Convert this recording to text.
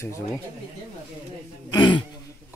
Sai sabo.